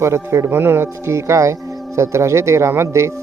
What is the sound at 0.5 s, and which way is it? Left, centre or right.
Speech, right.